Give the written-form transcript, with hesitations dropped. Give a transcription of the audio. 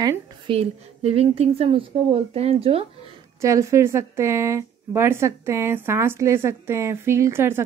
And feel. Living things हम उसको बोलते हैं जो चल फिर सकते हैं, बढ़ सकते हैं, सांस ले सकते हैं, फील कर सकते।